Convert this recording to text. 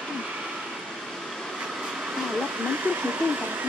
អាលឹកមិនគ្រឹះនេះទេ។